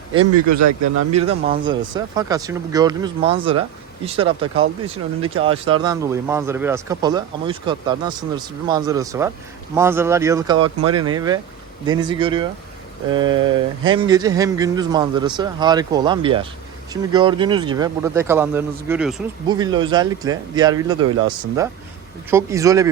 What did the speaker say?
En büyük özelliklerinden biri de manzarası. Fakat şimdi bu gördüğünüz manzara iç tarafta kaldığı için önündeki ağaçlardan dolayı manzara biraz kapalı ama üst katlardan sınırsız bir manzarası var. Manzaralar Yalıkavak Marina'yı ve denizi görüyor. Hem gece hem gündüz manzarası harika olan bir yer. Şimdi gördüğünüz gibi burada dek alanlarınızı görüyorsunuz. Bu villa özellikle, diğer villa da öyle aslında. Çok izole bir